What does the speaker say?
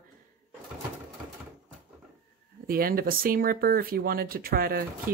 The end of a seam ripper if you wanted to try to keep